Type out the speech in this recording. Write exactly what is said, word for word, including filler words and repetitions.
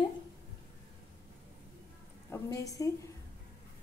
अब मैं इसे।